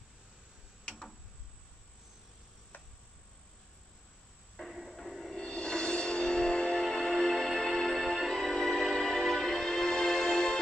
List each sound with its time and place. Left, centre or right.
4.6 s music: centre
5.4 s music: left